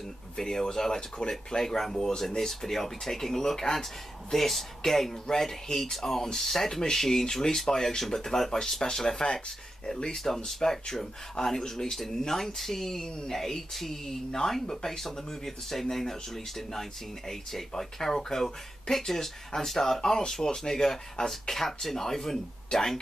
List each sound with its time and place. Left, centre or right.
0.4 s speech: centre